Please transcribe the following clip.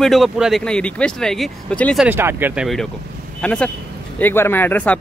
Video को पूरा देखना ये रिक्वेस्ट रहेगी। तो चलिए सर स्टार्ट करते हैं वीडियो को, है ना सर। एक बार मैं एड्रेस।